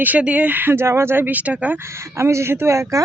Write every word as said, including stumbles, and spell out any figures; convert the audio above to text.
রিক্সা দিয়ে যাওয়া যায় বিশ টাকা। আমি যেহেতু একা।